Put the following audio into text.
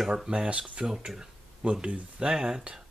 Sharp mask filter. We'll do that.